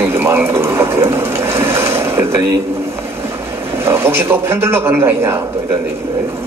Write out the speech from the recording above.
좀 많은 것 같고요. 그랬더니 혹시 또 편들러 가는 거 아니냐 또 이런 얘기를.